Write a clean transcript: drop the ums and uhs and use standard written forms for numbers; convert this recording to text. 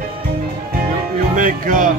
You make.